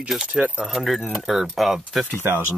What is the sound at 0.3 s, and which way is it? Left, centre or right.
Speech, centre.